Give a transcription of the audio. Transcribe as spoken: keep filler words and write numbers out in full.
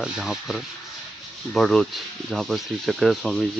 जहाँ पर भरूच, जहाँ पर श्री चक्र स्वामी जी।